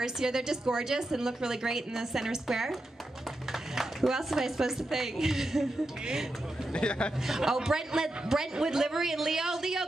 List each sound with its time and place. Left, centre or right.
0.0 s a woman's voice: centre
6.7 s speech: left
7.2 s a woman's voice: centre